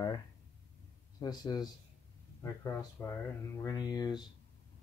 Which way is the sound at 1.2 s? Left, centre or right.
Centre.